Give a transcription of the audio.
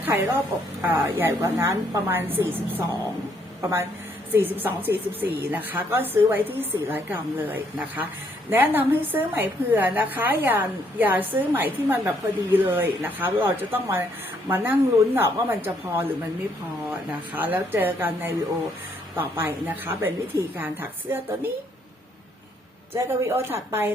ใครรอบอกใหญ่กว่านั้นประมาณ 42 ประมาณ 42 44 นะคะ ก็ซื้อไว้ที่ 400 กรัมเลยนะคะ แนะนำให้ซื้อไหมเผื่อนะคะ อย่าซื้อไหมที่มันแบบพอดีเลยนะคะ เราจะต้อง มานั่งลุ้นว่ามันจะพอหรือมันไม่พอนะคะ แล้วเจอกันในวิดีโอต่อไปนะคะ เป็นวิธีการถักเสื้อตัวนี้ เจอกันวิดีโอถัดไป